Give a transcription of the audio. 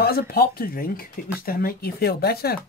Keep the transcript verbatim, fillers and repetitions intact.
Not as a pop to drink, it was to make you feel better.